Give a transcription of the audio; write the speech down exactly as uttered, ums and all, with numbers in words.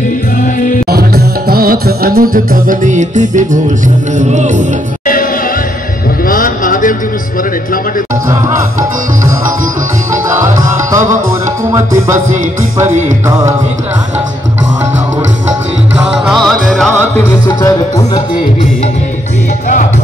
तात अनुज તવ નીતિ વિભૂષણ. ભગવાન મહાદેવજીનું સ્મરણ એટલા માટે. તવ ઉર કુમતિ બસી વિપરીતા, કાલ રાત નિશચર કુલ કેરી.